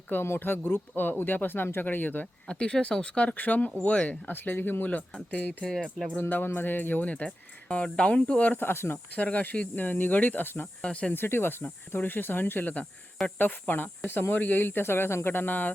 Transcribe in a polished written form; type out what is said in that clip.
एक मोठा ग्रुप उद्यापासून आमच्याकडे येतोय. अतिशय संस्कारक्षम वय असलेली ही मुलं ते इथे आपल्या वृंदावनमध्ये घेऊन येत आहेत. Down to earth असणं, निसर्गाशी निगडीत असणं, सेन्सिटिव्ह असणं, थोडीशी सहनशीलता, टफपणा, समोर येईल त्या सगळ्या संकटांना.